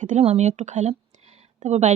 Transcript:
দিলাম, আমিও একটু খাইলাম। তারপর বাইরে।